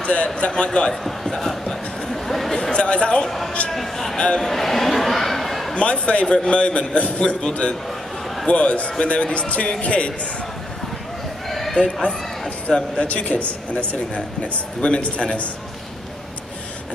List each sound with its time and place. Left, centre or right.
0.0 s a man's voice: left
1.0 s a sound: centre
2.7 s speech: left
3.7 s speech: centre
4.4 s a sound: centre
5.8 s a man's voice: left
11.4 s horse: centre
11.7 s a man's voice: left